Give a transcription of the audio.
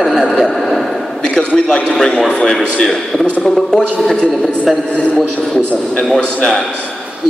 Правильный ответ. Because we'd like to bring more flavors here Потому что мы бы очень хотели представить здесь больше вкусов and more snacks.